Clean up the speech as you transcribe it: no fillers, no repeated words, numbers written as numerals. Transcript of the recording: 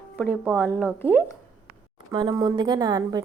ఇప్పుడు ఈ పాల్లోకి మనం ముందుగా నానబెట్టి.